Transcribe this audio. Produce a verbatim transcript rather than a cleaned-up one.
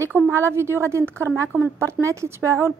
لكم مع la vidéo غادي نذكر معكم البارتمات اللي تباعوا.